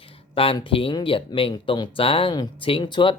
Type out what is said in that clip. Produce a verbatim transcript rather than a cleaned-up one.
Tàn thính nhiệt mình tông giang chính chuốt.